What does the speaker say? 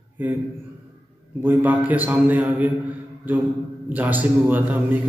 ये वही वाक्य सामने आ गया जो झांसी में हुआ था। अम्मी।